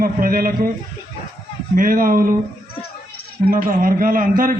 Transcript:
ప్రజలకు, మేధావులు, ఉన్నత వర్గాల అందరికీ.